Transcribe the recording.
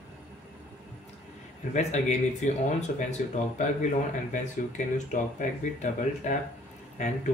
And friends, again if you on, so friends your TalkBack will on, and friends you can use TalkBack with double tap and two